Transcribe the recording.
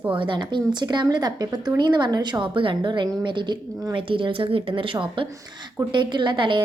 പോയതാണ്. അപ്പോൾ ഇൻസ്റ്റഗ്രാമിൽ തപ്പിയപ്പോൾ തുണി എന്ന് പറഞ്ഞൊരു ഷോപ്പ് കണ്ടു. റണ്ണിങ് മെറ്റീരിയൽസൊക്കെ കിട്ടുന്നൊരു ഷോപ്പ്. കുട്ടികൾക്കുള്ള തലേ.